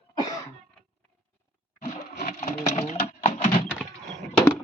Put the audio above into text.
লেবু।